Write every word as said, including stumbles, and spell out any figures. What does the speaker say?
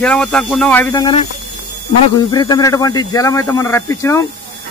జలం వస్తా అనుకున్నాం. ఆ విధంగానే మనకు విపరీతమైనటువంటి జలం అయితే మనం రప్పించినాం.